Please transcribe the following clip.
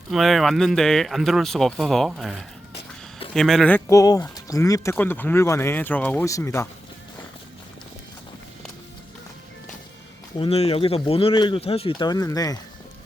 네, 왔는데 안 들어올 수가 없어서 예매를 했고 국립태권도 박물관에 들어가고 있습니다. 오늘 여기서 모노레일도 탈 수 있다고 했는데.